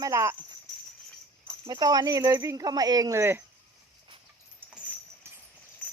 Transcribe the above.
ไม่ละ ไม่ต้องอันนี้เลยวิ่งเข้ามาเองเลย